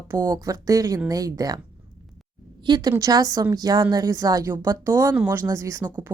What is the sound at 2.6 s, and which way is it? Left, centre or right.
Speech, right.